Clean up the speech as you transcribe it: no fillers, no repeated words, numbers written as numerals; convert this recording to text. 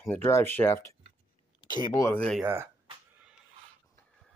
And the drive shaft cable of the